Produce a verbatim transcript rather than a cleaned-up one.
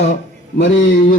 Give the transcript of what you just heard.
మరి.